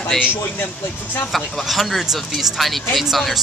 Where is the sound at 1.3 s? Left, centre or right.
Centre.